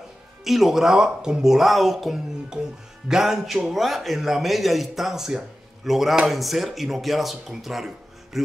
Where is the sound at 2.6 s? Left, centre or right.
Centre.